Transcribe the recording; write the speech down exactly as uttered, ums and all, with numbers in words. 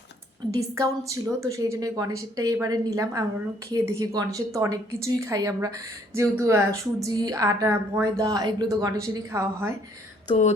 Discount ছিল, তো সেই জন্য গণেশেরটাই এবারে নিলাম। আমরা ভাবলাম খেয়ে দেখি, গণেশের তো অনেক কিছুই খাই আমরা, যেহেতু সুজি, আটা, ময়দা এগুলো তো গণেশেরই খাওয়া হয়। তো।